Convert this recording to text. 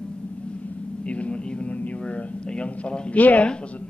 Even when you were a young fella yourself, was it?